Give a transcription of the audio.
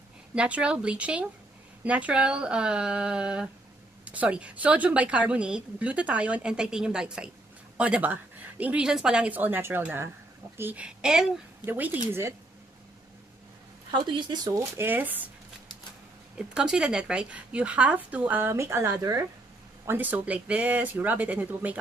Natural bleaching, natural, sodium bicarbonate, glutathione, and titanium dioxide. O, diba? The ingredients pa lang, it's all natural na. Okay? And the way to use it, how to use this soap is, it comes with a net, right? You have to make a lather on the soap like this. You rub it and it will make